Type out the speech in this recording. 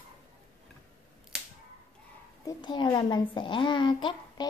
Tiếp theo là mình sẽ cắt cái.